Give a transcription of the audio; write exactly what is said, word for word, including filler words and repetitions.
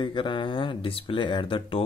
लेकर आए हैं display at the top.